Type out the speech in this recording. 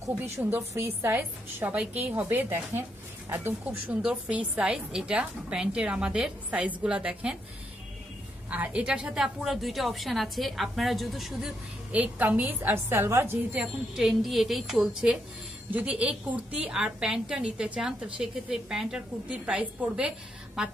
খুবই সুন্দর free size, সবাইকেই হবে। দেখেন একদম খুব সুন্দর ফ্রি সাইজ। এটা প্যান্টের আমাদের সাইজগুলা দেখেন। আর এটার সাথে আপুরা দুইটা অপশন আছে। আপনারা যদি শুধু এই কামিজ আর সালোয়ার, যেহেতু এখন ট্রেন্ডি এটাই চলছে, যদি এই কুর্তি আর প্যান্টটা নিতে চান তাহলে সেক্ষেত্রে এই প্যান্ট আর কুর্তির প্রাইস পড়বে মাত্র।